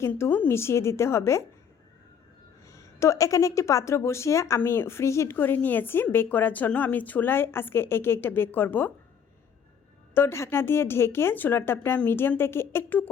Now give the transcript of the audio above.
কিন্তু মিশিয়ে দিতে হবে। তো এখানে একটি পাত্র বসিয়ে আমি ফ্রি হিট করে নিয়েছি বেক করার জন্য। আমি চুলায় আজকে এই কেকটা বেক করব। তো ঢাকনা দিয়ে ঢেকে চুলার তাপটা মিডিয়াম থেকে একটু